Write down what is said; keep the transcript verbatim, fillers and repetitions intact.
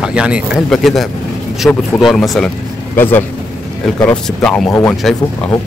يعني علبة كده شوربة خضار مثلا، جزر، الكرفس بتاعهم اهو شايفه اهو.